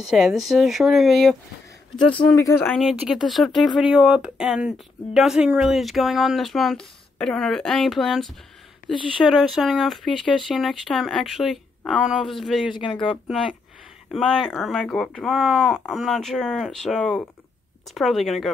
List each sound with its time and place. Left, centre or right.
0.0 s speech: centre
2.1 s speech: centre
12.9 s speech: centre
14.1 s speech: centre